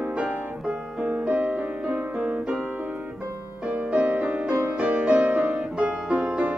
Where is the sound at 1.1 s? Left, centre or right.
Right.